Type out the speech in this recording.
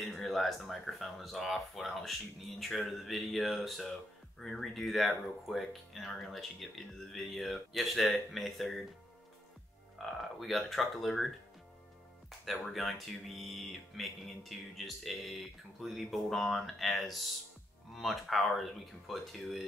Didn't realize the microphone was off when I was shooting the intro to the video, so we're gonna redo that real quick and then we're gonna let you get into the video. Yesterday, May 3rd, we got a truck delivered that we're going to be making into just a completely bolt-on, as much power as we can put to it.